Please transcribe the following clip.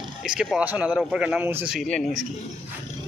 इसके पास होना ज़रा ऊपर करना, मुँह से तस्वीर लेनी है इसकी।